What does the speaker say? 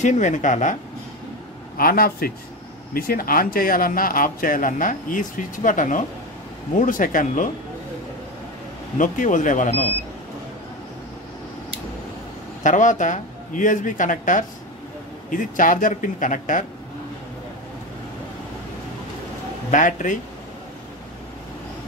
Machine వెనకాల on off switch. Machine on చేయాలన్నా of చేయాలన్నా ఈ స్విచ్ బటను 3 సెకండ్లు నొక్కి వదిలేవలను. తర్వాత USB connectors, ఇది charger pin connector, battery.